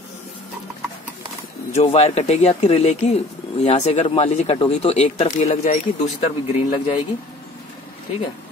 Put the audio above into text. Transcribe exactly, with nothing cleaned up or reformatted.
जो वायर कटेगी आपकी रिले की, यहाँ से अगर मान लीजिए कट हो गई तो एक तरफ ये लग जाएगी, दूसरी तरफ ग्रीन लग जाएगी, ठीक है।